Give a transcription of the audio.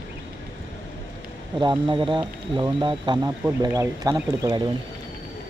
Ramanagara, Londa, Khanapur, Belagavi, Khanapur depot ಗಾಡಿ ಬನ್ನಿ.